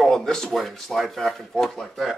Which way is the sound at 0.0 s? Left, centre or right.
Centre.